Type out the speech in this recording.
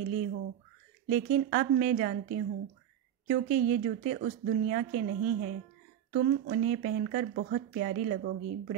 मिली हो, लेकिन अब मैं जानती हूँ क्योंकि ये जूते उस दुनिया के नहीं हैं। तुम उन्हें पहनकर बहुत प्यारी लगोगी।